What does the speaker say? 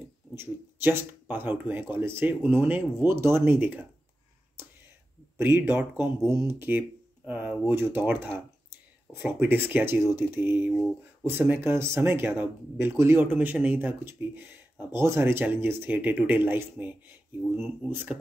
जो just pass out हुए हैं कॉलेज से, उन्होंने वो दौर नहीं देखा। Pre .com boom के वो जो दौर था, फ्लॉपी डिस्क क्या चीज़ होती थी, वो उस समय का समय क्या था, बिल्कुल ही ऑटोमेशन नहीं था कुछ भी, बहुत सारे चैलेंजेस थे day to day life में। उसका।